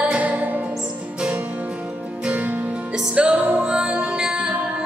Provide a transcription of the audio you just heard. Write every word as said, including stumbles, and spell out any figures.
There's no one now.